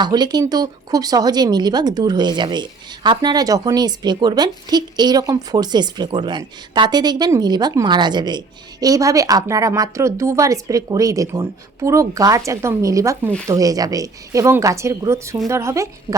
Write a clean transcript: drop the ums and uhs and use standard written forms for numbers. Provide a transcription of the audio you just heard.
তাহলে কিন্তু খুব সহজে মিলিবাগ দূর হয়ে যাবে। আপনারা যখনই স্প্রে করবেন ঠিক এই রকম ফোর্সে স্প্রে করবেন, তাতে দেখবেন মিলিবাগ মারা যাবে। এইভাবে আপনারা মাত্র দুবার স্প্রে করেই দেখুন পুরো গাছ একদম মিলিবাগ মুক্ত হয়ে যাবে এবং গাছের গ্রোথ সুন্দর হবে।